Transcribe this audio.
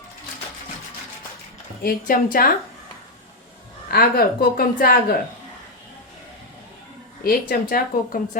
1 चमचा आगळ, कोकमचा आगळ, 1 चमचा कोकमचा.